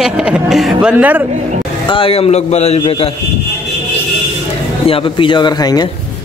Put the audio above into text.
बंदर। आ गए हम लोग बालाजी बेकर, यहाँ पे पिज्जा वगैरह खाएंगे।